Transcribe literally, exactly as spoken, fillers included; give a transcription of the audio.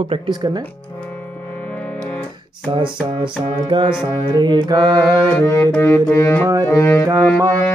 Practice करना है। सा सा सा गा सा रे गा रे रे रे मा रे गा मा।